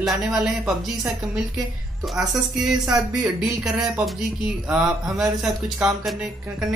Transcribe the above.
लाने वाले हैं पबजी के साथ मिलके। तो आसस के साथ भी डील कर रहा है पबजी की हमारे साथ कुछ काम करने।